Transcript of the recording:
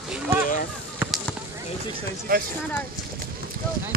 Yes. 9-6, 9-6. Not ours.